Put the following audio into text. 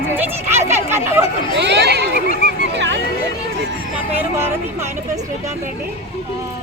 నా పేరు భారతి, మా ఆయన పేరు శ్రీకాంత్ రెడ్డి.